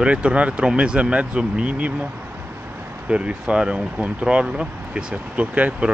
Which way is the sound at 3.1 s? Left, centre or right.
Centre.